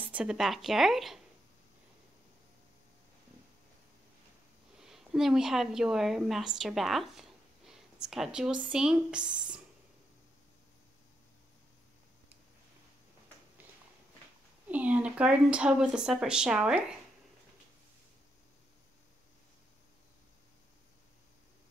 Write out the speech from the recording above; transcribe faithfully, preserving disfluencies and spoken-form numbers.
To the backyard. And then we have your master bath. It's got dual sinks and a garden tub with a separate shower.